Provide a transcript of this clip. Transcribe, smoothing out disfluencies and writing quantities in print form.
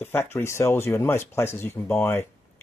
The factory sells you, in most places you can buy